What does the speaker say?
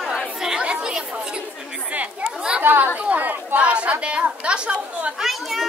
Стали. Даша де? Даша у.